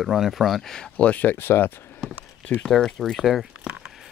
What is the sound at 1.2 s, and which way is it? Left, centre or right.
Speech, left.